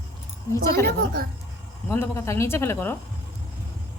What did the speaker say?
নিচে ফেলে করো। গন্ধ পোকা থাক, নিচে ফেলে করো।